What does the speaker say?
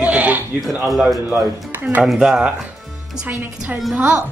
You can unload and load. And that is how you make a toad in the hole.